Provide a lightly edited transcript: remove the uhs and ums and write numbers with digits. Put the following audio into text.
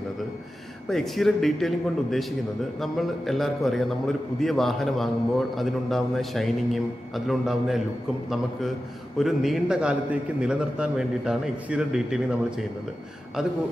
അപ്പോൾ exterior detailing കൊണ്ട് ഉദ്ദേശിക്കുന്നത്, നമ്മൾ എല്ലാവർക്കും അറിയാം, നമ്മളൊരു പുതിയ വാഹനം വാങ്ങുമ്പോൾ അതിനുണ്ടാവുന്ന ഷൈനിങ്ങും അതിലുണ്ടാവുന്ന ലുക്കും നമുക്ക് ഒരു നീണ്ട കാലത്തേക്ക് നിലനിർത്താൻ വേണ്ടിയിട്ടാണ് എക്സ്റ്റീരിയർ ഡീറ്റെയിലിംഗ് നമ്മൾ ചെയ്യുന്നത്. അത്.